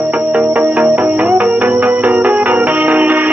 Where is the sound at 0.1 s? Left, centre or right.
Right.